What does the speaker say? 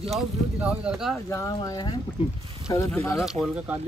दिखाओ व्यू दिखाओ इधर का जहाँ हम आए हैं। अरे दिखाना खोल के।